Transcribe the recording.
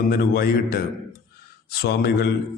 1-ന് വൈകിട്ട് സ്വാമികൾ